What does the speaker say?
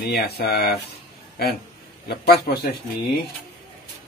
Ni asas kan. Lepas proses ni.